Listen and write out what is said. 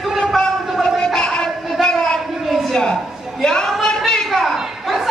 Gerbang kemerdekaan negara Indonesia yang merdeka.